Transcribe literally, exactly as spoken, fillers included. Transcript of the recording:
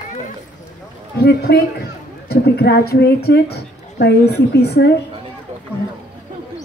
Ritvik to be graduated by A C P sir.